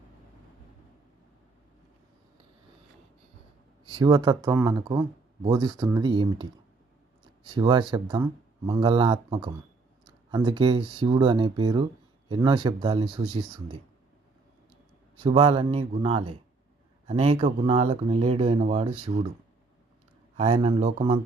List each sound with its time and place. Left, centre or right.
3.8 s speech: centre
15.2 s speech: centre
20.3 s speech: right